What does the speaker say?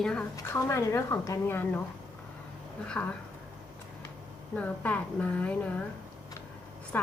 นะคะ เข้ามาในเรื่องของการงานเนาะ นะคะ เนาะ8ไม้นะ